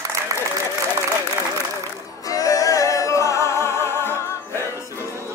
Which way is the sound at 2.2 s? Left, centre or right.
Left.